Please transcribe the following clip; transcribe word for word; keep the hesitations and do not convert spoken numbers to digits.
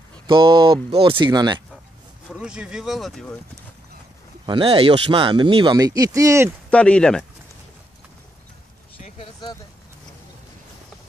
To orcigna ne. Pruži vivala divoj. A ne, još ma, mi vam itt, itt, tari ideme. Šeherazade.